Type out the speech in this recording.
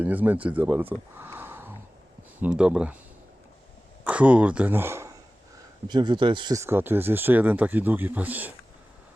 Nie zmęczyć za bardzo. Dobra. Kurde no. Myślałem, że to jest wszystko, a tu jest jeszcze jeden taki długi, patrzcie.